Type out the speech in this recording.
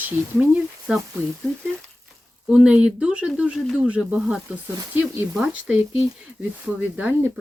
Пишіть мені, запитуйте. У неї дуже-дуже-дуже багато сортів, і бачите, який відповідальний.